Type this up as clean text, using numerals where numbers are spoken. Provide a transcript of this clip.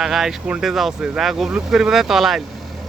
Guys কোনটে যাওছে যা গবলুত করি বোধহয় তলাইল।